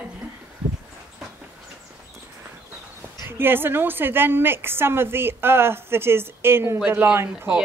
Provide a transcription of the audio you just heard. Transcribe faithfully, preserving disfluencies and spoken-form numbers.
Yes, and also then mix some of the earth that is in Already the lime in, pot.